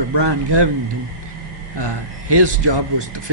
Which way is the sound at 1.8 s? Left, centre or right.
Right.